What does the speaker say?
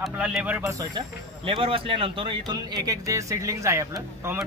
आपला labour बसवायचा. Labour बसल्यानंतर इथून एक एक जे सीडलिंग्स आहे आपलं टोमॅटो.